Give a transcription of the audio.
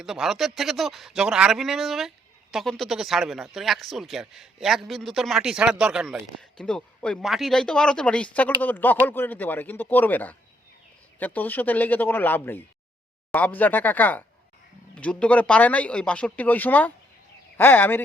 কিন্তু ভারতের থেকে তো যখন আর্মি নেমে যাবে তখন তো তোকে ছাড়বে না। তোর এক চুল কি আর এক বিন্দু তোর মাটি ছাড়ার দরকার নাই, কিন্তু ওই মাটিটাই তো ভারতের মাটি, ইচ্ছা করলে তোকে দখল করে নিতে পারে, কিন্তু করবে না। কেন তোদের সাথে লেগে তো কোনো লাভ নেই। বাপ জ্যাঠা কাকা যুদ্ধ করে পারে নাই ওই 62-র ওই সময়, হ্যাঁ।